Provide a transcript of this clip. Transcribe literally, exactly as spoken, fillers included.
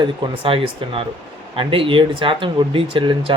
అది కొనసాగిస్తున్నారు. అంటే ఏడు శాతం వడ్డీ చెల్లించాలి.